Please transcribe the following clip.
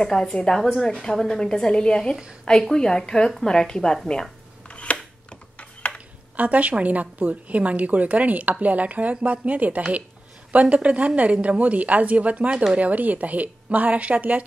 सकाळचे 10:58 झालेली आहेत. ऐकूया ठळक मराठी बातम्या. आकाशवाणी नागपूर, हेमांगी कुलकर्णी आपल्याला ठळक बातम्या देत आहे. पंतप्रधान नरेंद्र मोदी आज यवतमाळ दौऱ्यावर येत आहे. महाराष्ट्रातल्या.